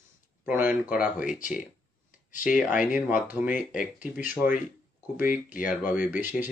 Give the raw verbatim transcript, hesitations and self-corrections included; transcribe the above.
প্রণয়ন করা হয়েছে। সেই আইনের মাধ্যমে একটি বিষয় খুবই ক্লিয়ারভাবে ভেসে এসেছে।